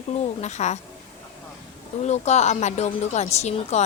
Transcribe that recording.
ลูกๆนะคะ ลูกๆก็เอามาดมดูก่อนชิมก่อน